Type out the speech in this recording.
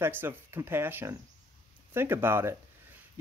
Of compassion. Think about it.